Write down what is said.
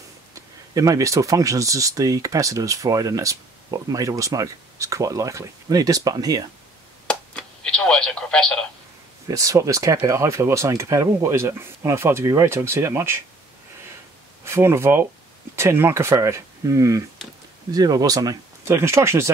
It maybe it still functions, just the capacitor is fried and that's what made all the smoke. It's quite likely. We need this button here. It's always a capacitor. Let's swap this cap out. Hopefully I've got something compatible. What is it? 105 degree rotor, I can see that much. 400 volt, 10 microfarad. Let's see if I've got something. So the construction is